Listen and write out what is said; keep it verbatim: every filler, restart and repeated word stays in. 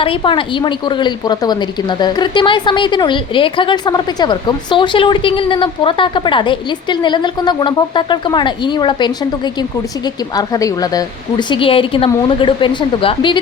അറിയിപ്പാണ് ഈ മണിക്കൂറുകളിൽ പുറത്തു വന്നിരിക്കുന്നത്. കൃത്യമായ സമയത്തിനുള്ളിൽ രേഖകൾ സമർപ്പിച്ചവർക്കും സോഷ്യൽ ഓഡിറ്റിംഗിൽ നിന്നും പുറത്താക്കപ്പെടാതെ ലിസ്റ്റിൽ നിലനിൽക്കുന്ന ഗുണഭോക്താക്കൾക്കുമാണ് ഇനിയുള്ള പെൻഷൻ തുകയ്ക്കും കുടിശ്ശികയ്ക്കും അർഹതയുള്ളത്. കുടിശ്ശികയായിരിക്കുന്ന മൂന്ന് ഗഡു പെൻഷൻ തുക വിവിധ.